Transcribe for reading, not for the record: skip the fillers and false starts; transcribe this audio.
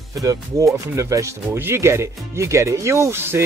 for the water from the vegetables. You get it, you get it, you'll see.